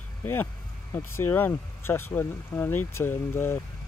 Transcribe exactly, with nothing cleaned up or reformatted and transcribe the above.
But yeah, I'll see you around, chat when, when I need to, and uh,